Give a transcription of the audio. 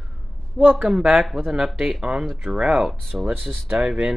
Welcome back with an update on the drought. So let's just dive in.